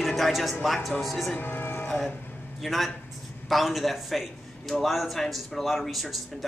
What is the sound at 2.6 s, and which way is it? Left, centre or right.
Speech, centre.